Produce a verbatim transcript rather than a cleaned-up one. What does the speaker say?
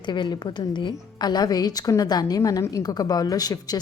వెళ్ళిపోతుంది. అలా వేయించుకున్న దాన్ని మనం ఇంకొక బౌల్లో షిఫ్ట్.